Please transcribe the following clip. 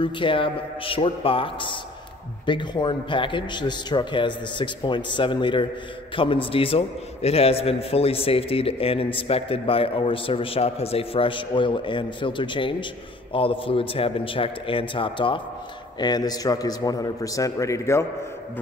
Crew cab short box Bighorn package. This truck has the 6.7 liter Cummins diesel. It has been fully safetied and inspected by our service shop, has a fresh oil and filter change. All the fluids have been checked and topped off, and this truck is 100% ready to go.